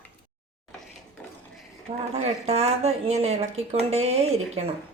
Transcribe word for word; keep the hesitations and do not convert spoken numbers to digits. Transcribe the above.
പാട കെട്ടാതെ ഇങ്ങനെ ഇളക്കിക്കൊണ്ടേയിരിക്കണം.